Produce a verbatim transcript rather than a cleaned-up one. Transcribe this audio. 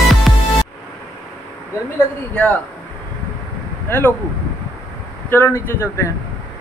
गर्मी लग रही है क्या है लोगों? चलो नीचे चलते हैं।